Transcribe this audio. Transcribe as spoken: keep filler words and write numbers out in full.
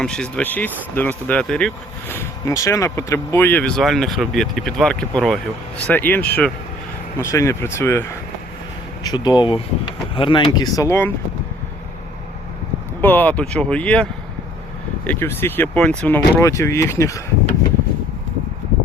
шістсот двадцять шість, дев'яносто дев'ятий рік. Машина потребує візуальних робіт і підварки порогів. Все інше в машині працює чудово. Гарненький салон. Багато чого є, як і у всіх японців, наворотів їхніх.